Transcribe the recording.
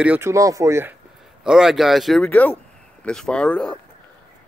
Video too long for you. All right, guys, here we go. Let's fire it up.